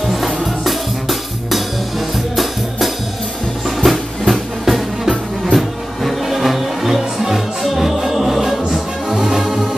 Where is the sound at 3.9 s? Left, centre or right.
Centre.